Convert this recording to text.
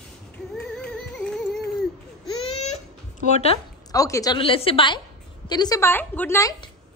Water? Okay, chalo, let's say bye. Can you say bye? Good night.